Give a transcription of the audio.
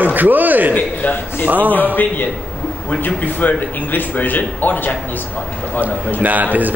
Good. Okay, in your opinion, would you prefer the English version or the Japanese version? Nah, this is